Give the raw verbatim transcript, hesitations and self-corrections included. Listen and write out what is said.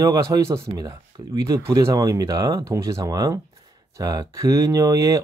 그녀가 서 있었습니다. with 부대 상황입니다. 동시 상황. 자, 그녀의.